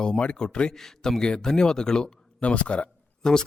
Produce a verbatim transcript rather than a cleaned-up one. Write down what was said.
ಮಾಡಿಕೊಟ್ರಿ. ತಮಗೆ ಧನ್ಯವಾದಗಳು. ನಮಸ್ಕಾರ. ನಮಸ್ಕಾರ.